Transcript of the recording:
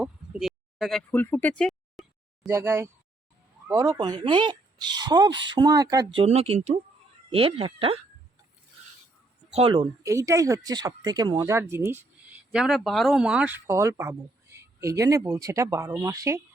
যে জায়গায় ফুল ফুটেছে, জায়গায় বড় কোনো, মানে সব সময়কার জন্য কিন্তু এর একটা ফলন। এইটাই হচ্ছে সবথেকে মজার জিনিস যে আমরা 12 মাস ফল পাবো। এই জন্যে বলছে এটা 12 মাসে।